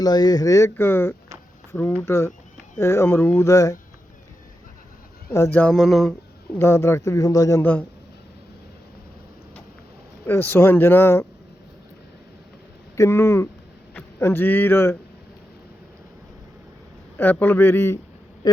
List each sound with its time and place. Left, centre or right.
0.0 s speech: centre
5.3 s speech: centre
6.6 s speech: centre
10.2 s speech: centre
13.0 s a man's voice: centre
17.2 s speech: centre
18.4 s a sound: centre